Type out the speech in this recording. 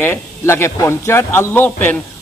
Lake panchayat a-law pen.